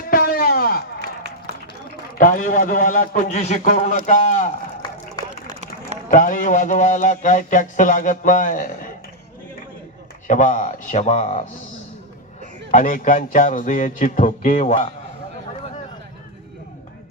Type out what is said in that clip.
टाळ्या. टाळी वाजवायला कंजूशी करू नका. टाळी वाजवायला काय टॅक्स लागत नाही. शबास शबास. अनेकांच्या हृदयाची ठोके वा.